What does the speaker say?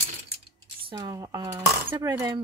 So separate them.